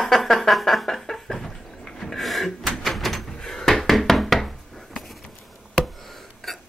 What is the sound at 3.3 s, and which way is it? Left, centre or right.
Knock, centre.